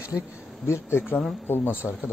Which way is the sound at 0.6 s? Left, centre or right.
Left.